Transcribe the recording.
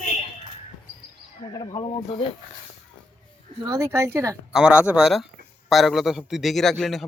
আমাকে একটা ভালো মতো দে, জোড়া দিয়ে কালছে না। আমার আছে পায়রা, পায়রাগুলো তো সব তুই দেখে রাখলি না।